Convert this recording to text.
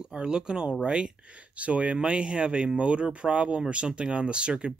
are looking all right, so it might have a motor problem or something on the circuit.